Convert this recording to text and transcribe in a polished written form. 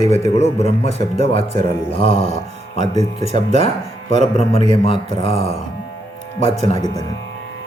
ದೇವತೆಗಳು ಬ್ರಹ್ಮ ಶಬ್ದ ವಾಚ್ಯರಲ್ಲ. ಆದಿತ್ಯ ಶಬ್ದ ಪರಬ್ರಹ್ಮನಿಗೆ ಮಾತ್ರ ವಾಚ್ಯನಾಗಿದ್ದಾನೆ.